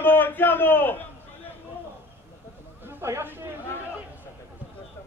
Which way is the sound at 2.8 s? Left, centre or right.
Right.